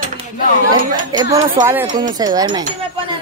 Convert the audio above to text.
Es por lo suave que uno se duerme.